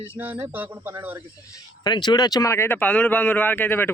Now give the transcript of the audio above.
చేసినా 11-12 వరకు ఇస్తాను. ఫ్రెండ్స్, చూడొచ్చు, మనకైతే 13-13 వరకు అయితే.